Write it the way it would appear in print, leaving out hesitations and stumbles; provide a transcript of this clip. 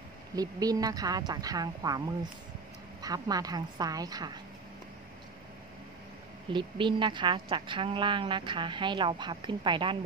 ริบบิ้นนะคะจากทางขวามือ พับมาทางซ้ายค่ะ ริบบิ้นนะคะจากข้างล่างนะคะให้เราพับขึ้นไปด้าน